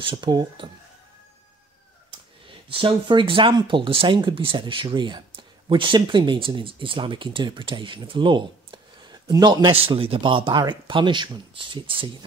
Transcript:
Support them. So, for example, the same could be said of Sharia, which simply means an Islamic interpretation of the law, not necessarily the barbaric punishments it's seen.